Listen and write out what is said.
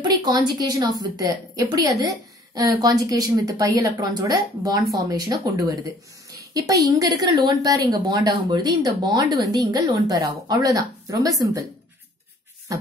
எப்படி conjugation of with, எப்படி அது conjugation with by எலக்ட்ரான்ஸோட bond ஃபார்மேஷனை கொண்டு வருது. இப்ப இங்க இருக்கிற லோன் பேர் இங்க பாண்ட் ஆகும்பொழுது இந்த பாண்ட் வந்து இங்க லோன் பேர் ஆகும். அவ்வளவுதான், ரொம்ப சிம்பிள்.